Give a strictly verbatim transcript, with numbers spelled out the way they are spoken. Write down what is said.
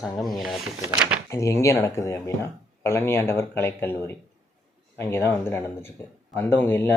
சங்கம் இங்கே நடத்திட்டு இருக்காங்க. இது எங்கே நடக்குது அப்படின்னா பழனியாண்டவர் கலைக்கல்லூரி, அங்கே தான் வந்து நடந்துகிட்ருக்கு. வந்தவங்க எல்லா.